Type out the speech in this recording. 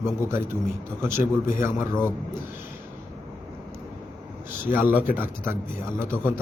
ভঙ্গকারী তুমি। তখন সে বলবে, হে আমার রব। সে আল্লাহকে ডাকতে থাকবে। আল্লাহ তখন